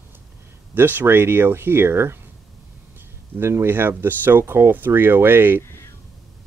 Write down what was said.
This radio here. And then we have the Sokol 308.